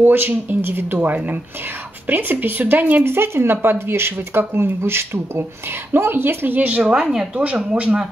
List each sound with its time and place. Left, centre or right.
0.0 s speech: right
2.0 s speech: right
3.1 s speech: right
6.8 s speech: centre
7.3 s speech: right